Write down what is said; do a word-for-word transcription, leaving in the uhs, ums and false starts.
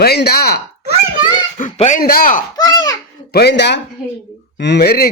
పోయిందా? పోయిందా? పోయిందా? వెరీ.